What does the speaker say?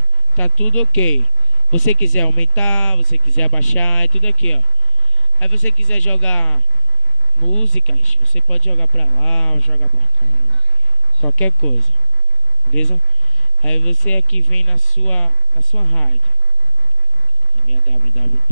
Tá tudo ok. Você quiser aumentar, você quiser abaixar, é tudo aqui, ó. Aí você quiser jogar músicas, você pode jogar pra lá, jogar pra cá, qualquer coisa, beleza? Aí você aqui vem na sua rádio, na minha www.